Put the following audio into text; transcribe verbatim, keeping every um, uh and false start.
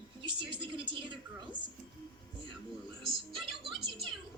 You're seriously gonna date other girls? Yeah, more or less. I don't want you to!